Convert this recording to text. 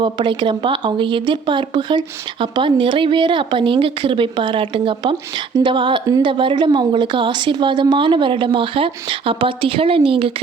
ஒப்படைக்கிறேன்ப்பா. அவங்க எதிர்பார்ப்புகள் அப்பா நிறைவேற அப்பா நீங்கள் கிருபை பாராட்டுங்கப்பா. இந்த வருடம் அவங்களுக்கு ஆசீர்வாதமான வருடமாக அப்பா திகழ நீங்கள்.